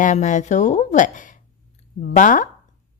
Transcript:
நமதோவ ப.